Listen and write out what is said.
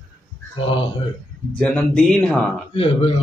का है? जन्मदिन है।